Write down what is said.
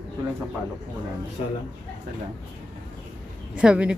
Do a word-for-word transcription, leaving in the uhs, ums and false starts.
Ito lang sampalok ko, wala na. Isa lang. Isa lang. Sabi ni